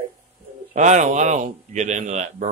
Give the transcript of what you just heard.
I don't get into that.